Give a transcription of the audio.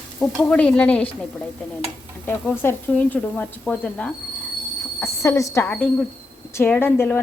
ఉప్పు కూడా ఇంట్లోనే వేసిన ఇప్పుడైతే నేను. అంటే ఒక్కొక్కసారి చూయించుడు మర్చిపోతున్నా, అస్సలు స్టార్టింగ్ చేయడం తెలియని.